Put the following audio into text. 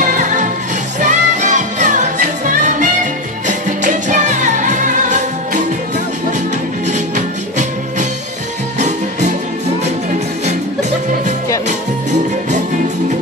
Get more.